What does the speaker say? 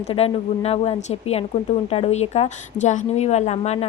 నువ్వు ఉన్నావు అని చెప్పి అనుకుంటూ ఉంటాడు. ఇక జాహ్నవి వాళ్ళ అమ్మ.